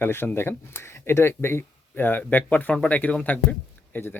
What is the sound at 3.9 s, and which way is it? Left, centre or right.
Speech, left.